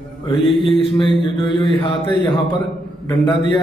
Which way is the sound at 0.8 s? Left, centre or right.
Left.